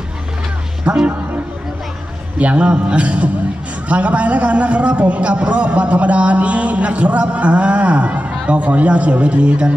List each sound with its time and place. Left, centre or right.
0.9 s a man's voice: right
2.3 s a man's voice: right